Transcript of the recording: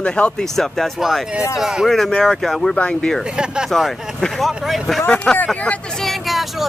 The healthy stuff, that's why. We're in America and we're buying beer. Sorry. Walk right here. If you're at the Sandcastle.